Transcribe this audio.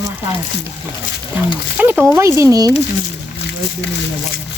Ano po, widening? Widening na ba?